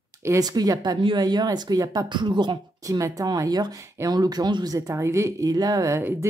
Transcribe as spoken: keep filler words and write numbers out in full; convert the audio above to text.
Et est-ce qu'il n'y a pas mieux ailleurs? Est-ce qu'il n'y a pas plus grand qui m'attend ailleurs? Et en l'occurrence, vous êtes arrivé et là, euh,